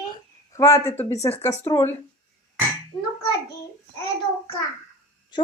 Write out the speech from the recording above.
Хватить тобі цих каструль. Ну, кади, едока.